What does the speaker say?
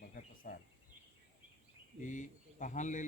बघत असाल की तहानलेले.